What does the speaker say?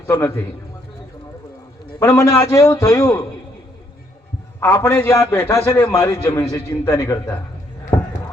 તો નથી, પણ મને આજે એવું થયું, આપણે જ્યાં બેઠા છે ને એ મારી જમીન છે, ચિંતા નહીં કરતા.